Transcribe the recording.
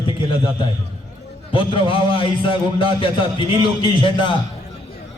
केलं जात आहे. पुत्र व्हावा ऐसा गुंडा, त्याचा तिन्ही लोकी झेंडा.